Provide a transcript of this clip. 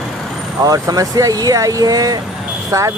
और समस्या ये आई है, शायद।